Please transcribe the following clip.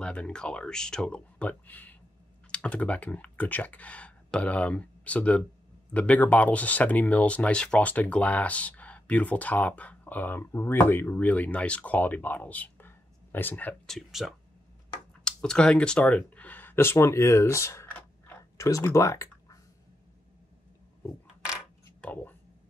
11 colors total, but I have to go back and go check. But so the bigger bottles, 70 mils, nice frosted glass, beautiful top, really, really nice quality bottles. Nice and heavy too. So let's go ahead and get started. This one is TWSBI Black. Ooh, bubble.